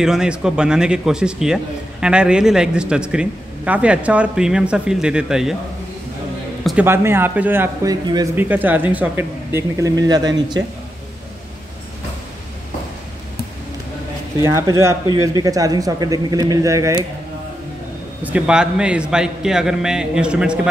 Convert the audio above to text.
Hero ने इसको बनाने की कोशिश की है and I really like this touch screen, काफ़ी अच्छा और प्रीमियम सा फील दे देता है ये। उसके बाद में यहाँ पे जो है आपको एक USB का चार्जिंग सॉकेट देखने के लिए मिल जाता है नीचे। तो यहाँ पे जो है आपको USB का चार्जिंग सॉकेट देखने के लिए मिल जाएगा एक। उसके बाद में इस बाइक के अगर मैं इंस्ट्रूमेंट्स के बारे